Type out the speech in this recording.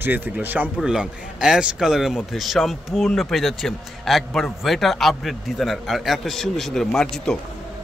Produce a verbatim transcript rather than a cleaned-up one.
Dress এগুলো সম্পূর্ণ long ash কালারের মধ্যে সম্পূর্ণ পেয়ে যাচ্ছেন একবার better update designer. আর এত সুন্দর সুন্দর মার্জিত।